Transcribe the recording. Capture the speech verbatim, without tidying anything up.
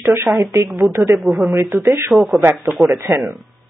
সাহিত্যিক বুদ্ধদেব গুহর মৃত্যুতে শোক ব্যক্ত করেছেন।